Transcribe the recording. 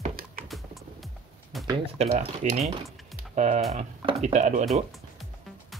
Oke, setelah ini kita aduk-aduk.